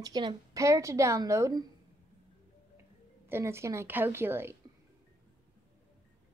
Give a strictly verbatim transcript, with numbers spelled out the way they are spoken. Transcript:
It's gonna prepare to download. Then it's gonna calculate.